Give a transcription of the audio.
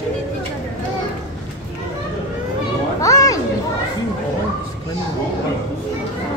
Ay!